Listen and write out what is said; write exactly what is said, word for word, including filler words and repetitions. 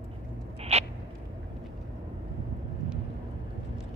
(no speech)